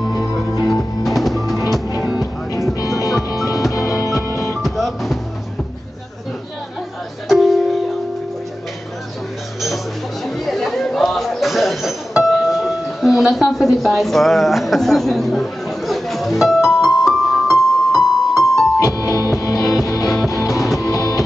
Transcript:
On a fait un faux départ. Voilà.